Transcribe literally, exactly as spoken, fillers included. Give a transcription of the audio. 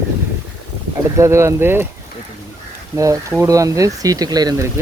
அடுத்தது வந்து இந்த கூடு வந்து சீட்டுக்குள்ளே இருந்திருக்கு.